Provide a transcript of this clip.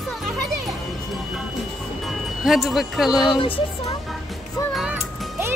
Hadi. Hadi bakalım. Ulaşırsam sana.